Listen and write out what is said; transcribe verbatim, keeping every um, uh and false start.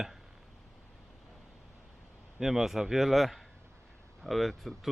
Nie ma za wiele, ale tu, tu.